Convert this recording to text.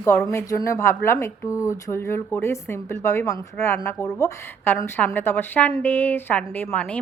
গরমের জন্য ভাবলাম একটু ঝোল ঝোল করে সিম্পলভাবে মাংসটা রান্না করব, কারণ সামনে তো আবার সানডে, সানডে মানে।